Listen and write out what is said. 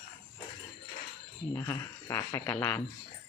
นี่นะคะฝากไปกับหลาน